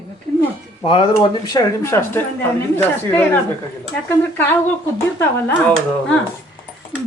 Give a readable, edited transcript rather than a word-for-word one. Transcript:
ನೋಡ್ತೀವಿ. ಭಾಳ ಅಂದ್ರೆ 1 ನಿಮಿಷ 2 ನಿಮಿಷ ಅಷ್ಟೇ. ಒಂದ್ 2 ನಿಮಿಷ ಅಷ್ಟೇ ಜಾಸ್ತಿ ಇಡೋದು ಇರೋದು. ಬೇಕಾಗಿಲ್ಲ. ಯಾಕಂದ್ರೆ ಕಾಳುಗಳು ಕುದ್ದಿರ್ತಾವಲ್ಲ. ಹೌದು.